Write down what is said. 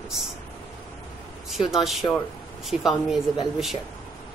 She was not sure. She found me as a well-wisher.